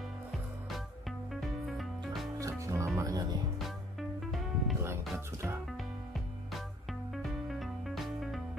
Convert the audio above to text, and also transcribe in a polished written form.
Nah, saking lamanya nih, lengket sudah.